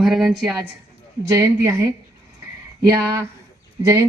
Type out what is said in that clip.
महाराजांची आज जयंती आहे. या जयंती.